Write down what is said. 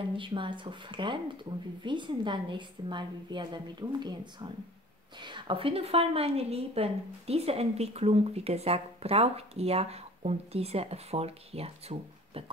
Nicht mal so fremd und wir wissen dann nächstes Mal, wie wir damit umgehen sollen. Auf jeden Fall, meine Lieben, diese Entwicklung, wie gesagt, braucht ihr, um diesen Erfolg hier zu bekommen.